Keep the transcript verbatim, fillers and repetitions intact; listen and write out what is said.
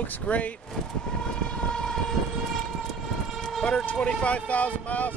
Looks great. hundred twenty-five thousand miles.